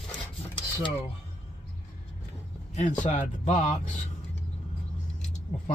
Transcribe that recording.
So inside the box, we'll find